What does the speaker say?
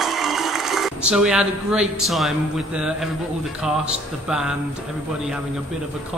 So we had a great time with all the cast, the band, everybody having a bit of a